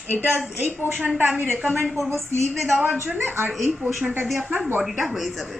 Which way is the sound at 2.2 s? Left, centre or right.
Right.